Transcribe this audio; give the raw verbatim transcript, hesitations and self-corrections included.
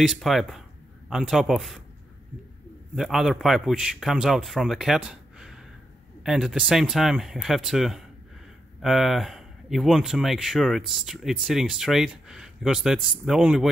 This pipe on top of the other pipe which comes out from the cat, and at the same time you have to uh, you want to make sure it's it's sitting straight, because that's the only way.